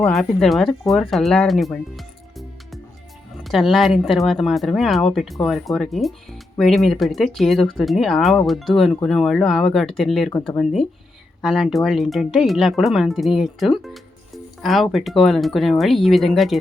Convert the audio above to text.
ఆపిన తర్వాత కూర చల్లారనివ్వండి. చల్లారిన తర్వాత మాత్రమే ఆవ పెట్టుకోవాలి కూరకి. వేడి మీద పెడితే చేదు వస్తుంది. ఆవ వద్దు అనుకునే వాళ్ళు, ఆవఘాటు తినలేరు కొంతమంది. అలాంటి వాళ్ళు ఏంటంటే ఇలా కూడా మనం తినేయచ్చు. ఆవ పెట్టుకోవాలనుకునే వాళ్ళు ఈ విధంగా.